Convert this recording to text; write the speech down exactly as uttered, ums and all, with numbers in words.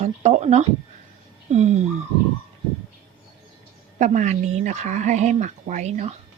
อนโต๊ะเนาะ อืม ประมาณนี้นะคะ ให้ให้หมักไว้เนาะ